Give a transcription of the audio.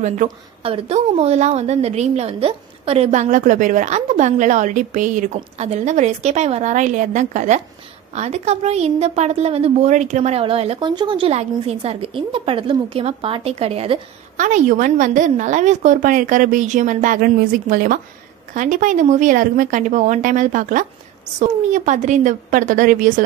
வந்துடும். அவர் தூங்கும் போதெல்லாம் வந்து அந்த ட்ரீமில் வந்து ஒரு பங்களாக்குள்ளே போயிடுவார். அந்த பங்களாவில் ஆல்ரெடி பேய் இருக்கும். அதுலேருந்து அவர் எஸ்கேப் ஆகி வராரா இல்லையா தான் கதை. அதுக்கப்புறம் இந்த படத்தில் வந்து போர் அடிக்கிற மாதிரி அவ்வளோ இல்லை, கொஞ்சம் கொஞ்சம் லேக்கிங் சீன்ஸாக இருக்குது. இந்த படத்தில் முக்கியமாக பாட்டே கிடையாது. ஆனால் யுவன் வந்து நல்லாவே ஸ்கோர் பண்ணியிருக்காரு BGM and background music மூலயமா. கண்டிப்பாக இந்த மூவி எல்லாருக்குமே கண்டிப்பாக ஒன் டைம் அது பார்க்கலாம். ஸோ நீங்கள் பார்த்துட்டு இந்த படத்தோட ரிவ்யூ.